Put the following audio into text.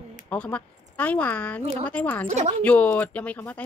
อ๋อคำว่าไต้หวันมีคำว่าไต้หวันใช่หยุดยังมีคำว่าไต้